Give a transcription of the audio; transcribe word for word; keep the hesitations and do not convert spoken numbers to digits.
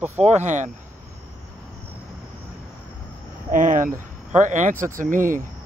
Beforehand. And her answer to me